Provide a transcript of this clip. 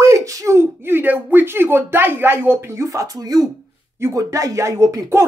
Witch you, you dey witch, you go die, your eye open, you Fatu, you go die, your eye open. Ko.